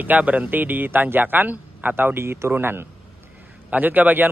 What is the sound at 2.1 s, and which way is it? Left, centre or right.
Speech, right.